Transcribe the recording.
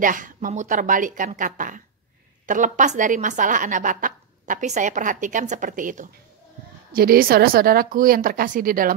Memutarbalikkan kata. Terlepas dari masalah anak Batak, tapi saya perhatikan seperti itu. Jadi saudara-saudaraku yang terkasih di dalam